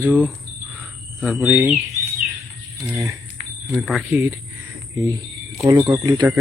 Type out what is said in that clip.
তারপরে আমি পাখির এই কলকাকলিটাকে।